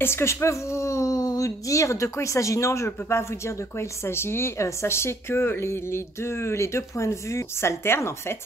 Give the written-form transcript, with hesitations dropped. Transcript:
Est-ce que je peux vous dire de quoi il s'agit? Non, je ne peux pas vous dire de quoi il s'agit. Sachez que les deux points de vue s'alternent en fait.